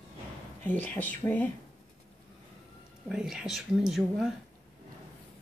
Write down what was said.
هي الحشوة وهي الحشوة من جوا.